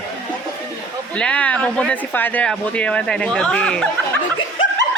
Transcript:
La, pupunta si Father. Abuti naman tayo ng gabi.